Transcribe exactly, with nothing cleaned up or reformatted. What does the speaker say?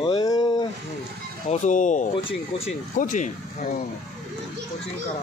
えー、あ、そう。コチン、コチン。コチン。うん。コチンから。